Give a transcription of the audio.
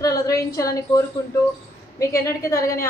అధిరోహించాలని కోరుకుంటూ మీకు ఎన్నటికీ తరగని.